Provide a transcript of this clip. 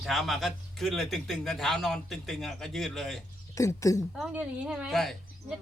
เช้ามาก็ขึ้นเลยตึงๆตอนเช้านอนตึงๆอ่ะก็ยืดเลย ตึง ต้องยืนอย่างนี้ใช่ไหม ใช่